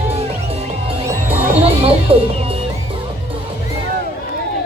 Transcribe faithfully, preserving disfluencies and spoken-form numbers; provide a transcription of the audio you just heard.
ಇನ್ನೊಂದು ಮೈಕ್ ಕೊಡಿ.